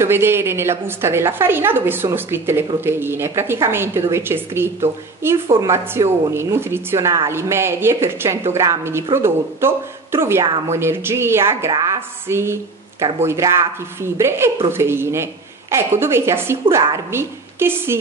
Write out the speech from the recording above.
Vedere nella busta della farina dove sono scritte le proteine, praticamente dove c'è scritto informazioni nutrizionali medie per 100 grammi di prodotto, troviamo energia, grassi, carboidrati, fibre e proteine. Ecco, dovete assicurarvi che si